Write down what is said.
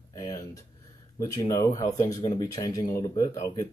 and let you know how things are going to be changing a little bit. I'll get